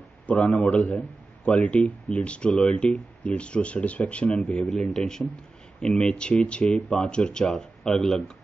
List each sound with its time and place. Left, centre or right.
0.3 s a man's voice: left
4.6 s speech: centre